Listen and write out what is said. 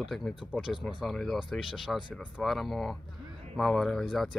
Utakmicu počeli smo stvarno i dosta više šanse da stvaramo, malo realizacija.